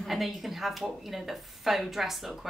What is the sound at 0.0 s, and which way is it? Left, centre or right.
A woman's voice, centre.